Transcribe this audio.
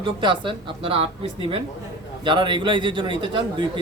উদ্যোক্তা আছেন আপনারা 8 পিস নেবেন, যারা রেগুলার ইউজের জন্য নিতে চান 2 পিস।